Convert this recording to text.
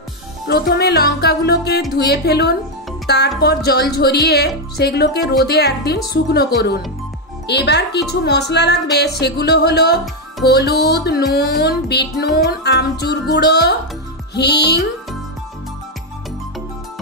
প্রথমে লঙ্কাগুলোকে ধুয়ে ফেলুন, তারপর জল ঝরিয়ে সেগুলোকে রোদে একদিন শুকনো করুন। এবার কিছু মশলা লাগবে, সেগুলো হলো হলুদ, নুন, বিট নুন, আমচুর গুঁড়ো, হিং।